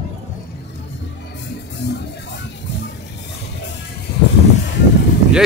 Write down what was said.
E é